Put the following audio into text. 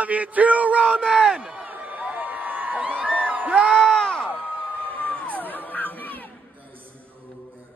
Love you too, Roman! Yeah!